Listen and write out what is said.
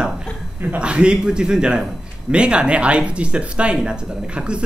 お前。アイプチすんじゃないお前。目がね、アイプチして二重になっちゃったらね、隠す。